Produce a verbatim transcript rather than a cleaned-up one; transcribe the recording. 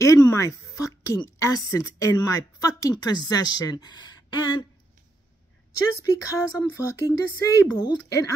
In my fucking essence, in my fucking possession. And just because I'm fucking disabled and